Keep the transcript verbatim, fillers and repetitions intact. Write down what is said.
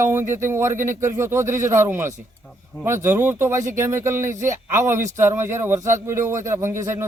સુધી તમે ઓર્ગેનિક કરશો તો જ રિઝલ્ટ સારું મળશે. પણ જરૂર તો પાછી કેમિકલની છે આવા વિસ્તારમાં, જ્યારે વરસાદ પડ્યો હોય ત્યારે ફંગીસાઇડનો.